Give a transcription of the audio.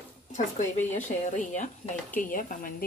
Subscribe ചെയ്യുക, share ചെയ്യുക, like ചെയ്യുക, കമൻറ്റ്.